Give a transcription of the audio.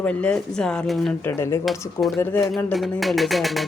വലിയ ജാറിലാണ് ഇട്ടിടൽ. കുറച്ച് കൂടുതൽ തേങ്ങ ഉണ്ടെന്നുണ്ടെങ്കിൽ വലിയ ജാറിലാണ്.